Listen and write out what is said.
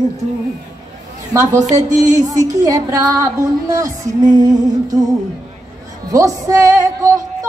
Mas você disse que é brabo nascimento. Você cortou.